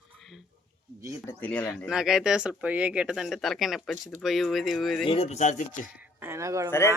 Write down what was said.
జీవితం తెలియాలండి. నాకైతే అసలు పొయ్యే గిట్టదంటే తలకాయ నొప్పి వచ్చింది, పొయ్యి ఊది ఊది. జీడిపప్పు సార్ తిప్పు. అయినా కూడా. సరే.